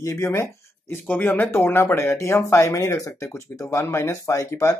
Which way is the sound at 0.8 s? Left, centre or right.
Left.